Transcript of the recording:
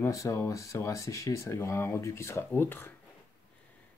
Ça aura séché, il y aura un rendu qui sera autre.